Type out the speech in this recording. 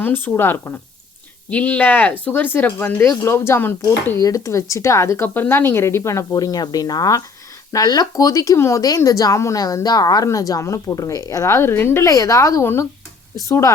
சூடாக இருக்கணும். இல்லை சுகர் சிரப் வந்து குலோப் ஜாமுன் போட்டு எடுத்து வச்சுட்டு அதுக்கப்புறம் தான் நீங்கள் ரெடி பண்ண போகிறீங்க அப்படின்னா நல்லா கொதிக்கும் போதே இந்த ஜாமுனை வந்து ஆறுன ஜாமுனை போட்டுருங்க. அதாவது ரெண்டில் ஏதாவது ஒன்று சூடாக.